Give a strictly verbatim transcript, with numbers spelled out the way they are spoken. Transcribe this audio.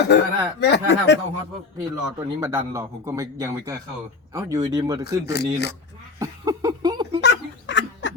ถ้าถ้าถ้าถ้าผมเข้าฮอตปุ๊บพี่รอตัวนี้มาดันรอผมก็ไม่ยังไม่กล้าเข้า เอ้าอยู่ดีมันขึ้นตัวนี้เนาะ